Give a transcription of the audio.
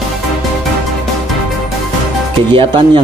Kegiatan yang